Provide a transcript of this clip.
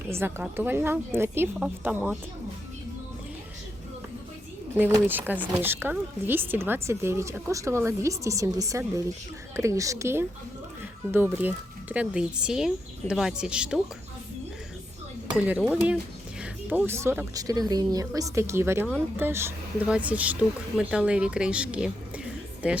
Закатувальна, напівавтомат. Невеличка знижка 229, а коштувала 279. Кришки, добрі традиції, 20 штук, кольорові по 44 гривні. Ось такий варіант теж 20 штук, металеві кришки. Теж.